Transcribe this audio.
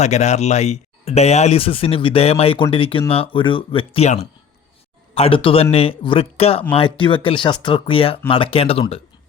തകരാറിലായി ഡയാലിസിസിന് വിധേയമായിക്കൊണ്ടിരിക്കുന്ന ഒരു വ്യക്തിയാണ്. അടുത്തുതന്നെ വൃക്ക മാറ്റിവെക്കൽ ശസ്ത്രക്രിയ നടക്കേണ്ടതുണ്ട്.